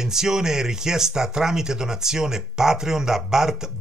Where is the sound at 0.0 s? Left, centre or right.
Centre.